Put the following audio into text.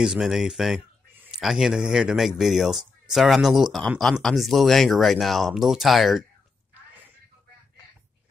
Amusement, anything. I'm here to make videos. Sorry, I'm just a little angry right now. I'm a little tired.